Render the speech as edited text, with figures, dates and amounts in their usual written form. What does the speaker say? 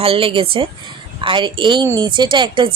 ভাল লেগেছে। আর এই নিচেটা একটা।